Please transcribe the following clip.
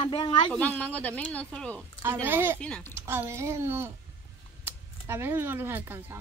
Coman mango también, no solo A veces no los alcanzamos.